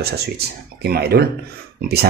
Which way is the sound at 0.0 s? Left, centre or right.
Right.